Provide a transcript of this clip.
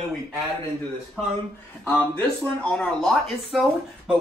We've added into this home. This one on our lot is sold, but